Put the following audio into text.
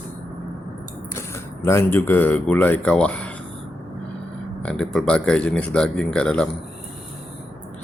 Dan juga gulai kawah. Ada pelbagai jenis daging kat dalam.